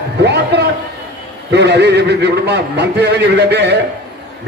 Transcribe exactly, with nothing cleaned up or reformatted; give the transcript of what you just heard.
డ్వాక్రా చూడు, అదే చెప్పింది. ఇప్పుడు మా మంత్రి ఏమని చెప్పిందంటే.